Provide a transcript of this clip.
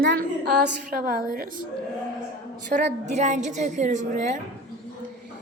A0'a bağlıyoruz. Sonra direnci takıyoruz buraya.